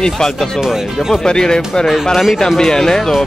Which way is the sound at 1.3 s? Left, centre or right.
Left.